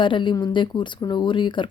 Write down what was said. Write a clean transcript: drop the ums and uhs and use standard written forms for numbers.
ಕಾರಲ್ಲಿ ಮುಂದೆ ಕೂರಿಸ್ಕೊಂಡು ಊರಿಗೆ.